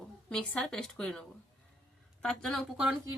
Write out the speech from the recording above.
Mixer paste করে নেব। তার জন্য উপকরণ কি?